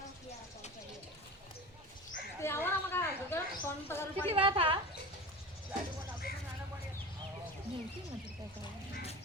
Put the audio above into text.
તે આવો આમાં કાંઈ સોન તગારું. કેટલી વાર થા?